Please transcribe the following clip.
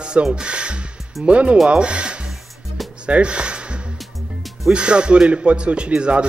Manual, certo? O extrator ele pode ser utilizado